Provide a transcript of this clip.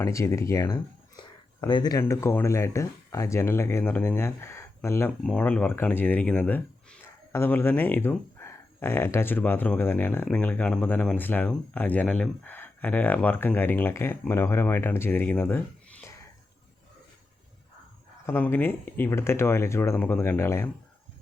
പണി ചെയ്തിരിക്കുകയാണ്. അതായത് രണ്ട് കോണിലായിട്ട് ആ ജനലൊക്കെ എന്ന് പറഞ്ഞു കഴിഞ്ഞാൽ നല്ല മോഡൽ വർക്കാണ് ചെയ്തിരിക്കുന്നത്. അതുപോലെ തന്നെ ഇതും അറ്റാച്ച്ഡ് ബാത്റൂമൊക്കെ തന്നെയാണ്. നിങ്ങൾക്ക് കാണുമ്പോൾ തന്നെ മനസ്സിലാകും ആ ജനലും അതിന്റെ വർക്കും കാര്യങ്ങളൊക്കെ മനോഹരമായിട്ടാണ് ചെയ്തിരിക്കുന്നത്. അപ്പോൾ നമുക്കിനി ഇവിടുത്തെ ടോയ്ലറ്റിലൂടെ നമുക്കൊന്ന് കണ്ടു കളയാം.